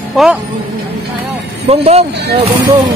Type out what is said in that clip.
Po! Bongbong! Oh, Bongbong.